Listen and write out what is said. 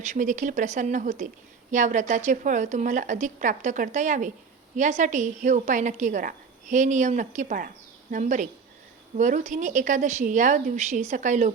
लक्ष्मी देखील प्रसन्न होते. या व्रताचे फळ तुम्हाला अधिक प्राप्त करता यावे यासाठी हे उपाय नक्की करा, हे नियम नक्की पाळा. नंबर 1, वरुथिनी एकादशी या दिवशी सकाळी लवकर.